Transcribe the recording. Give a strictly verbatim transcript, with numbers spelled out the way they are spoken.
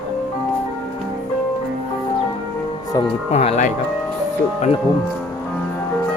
ส่งมหาลัยครับ สุวรรณภูมิ